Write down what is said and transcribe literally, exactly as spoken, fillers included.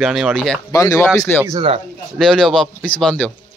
आने वाली है। बांध दो, वापस ले आओ, ले ले वापस बांध दो।